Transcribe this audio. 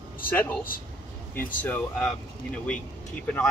Settles. And so, you know, we keep an eye.